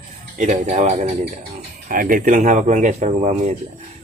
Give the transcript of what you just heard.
Ito, hawakan natin ito. Ganito lang hawak lang guys para gumamo yan sila.